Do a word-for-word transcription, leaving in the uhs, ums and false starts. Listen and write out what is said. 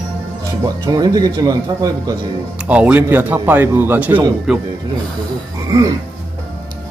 뭐, 정말 힘들겠지만 top 오까지. 아, 올림피아 top 오가 최종 목표. 네, 최종 목표고.